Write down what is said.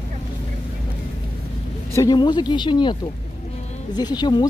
Сегодня музыки еще нету. Здесь еще музыка.